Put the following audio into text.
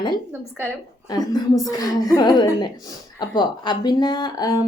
നമസ്കാരം. നമസ്കാരം. അത് തന്നെ. അപ്പോൾ അബിന.